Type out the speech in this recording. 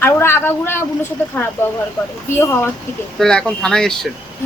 আর ওরা আগাগোড়া আমার বোনের সাথে খারাপ ব্যবহার করে বিয়ে হওয়ার থেকে। তাহলে এখন থানায় এসছেন?